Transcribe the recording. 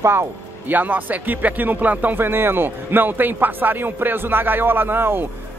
Pau. E a nossa equipe aqui no Plantão Veneno, não tem passarinho preso na gaiola não.